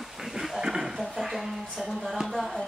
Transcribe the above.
Estem feito un segunda ronda.